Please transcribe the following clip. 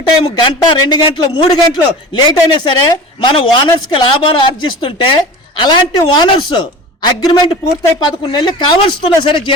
Time గంట, 2 గంటలు, 3 గంటలు లేట్ అయినా సరే మన ఓనర్స్కి లాభాలు ఆర్జిస్తుంటే, అలాంటి ఓనర్స్ అగ్రిమెంట్ పూర్తయి 11 నెలలు కావాల్స్తున్నా సరే.